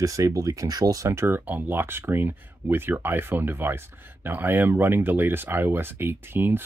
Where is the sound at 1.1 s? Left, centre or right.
Right.